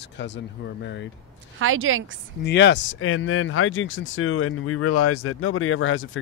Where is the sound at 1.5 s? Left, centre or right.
Right.